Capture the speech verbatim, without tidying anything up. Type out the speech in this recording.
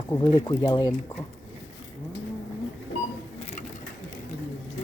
Таку велику ялинку.